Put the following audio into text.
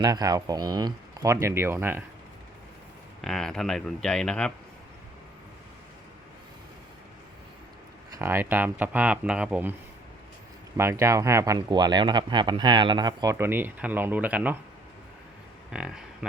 หน้าขาวของคอสอย่างเดียวนะ ท่านไหนสนใจนะครับ ขายตามสภาพนะครับผม บางเจ้า5,000กว่าแล้วนะครับ5,500แล้วนะครับคอตัวนี้ท่านลองดูแล้วกันเนาะ